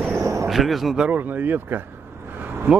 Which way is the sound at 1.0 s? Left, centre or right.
Right.